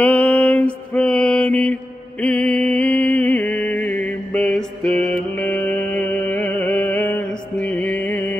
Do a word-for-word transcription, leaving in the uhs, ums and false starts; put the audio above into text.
Божественный и бестелесный.